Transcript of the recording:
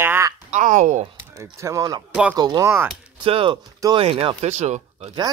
Oh, and 10 on the buckle. 1, 2, 3, now official.